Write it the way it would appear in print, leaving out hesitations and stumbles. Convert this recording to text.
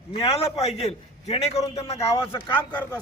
मिळालं पाहिजे, जेणेकरून त्यांना गावाचं काम करत.